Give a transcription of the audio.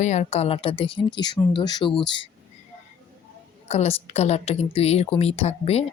আর কালারটা দেখেন কি সুন্দর সবুজ কালারটা কিন্তু এরকমই থাকবে।